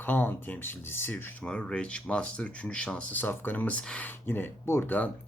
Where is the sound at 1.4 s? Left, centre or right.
Centre.